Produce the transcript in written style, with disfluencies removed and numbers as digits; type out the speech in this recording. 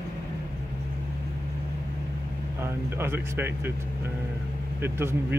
And as expected, it doesn't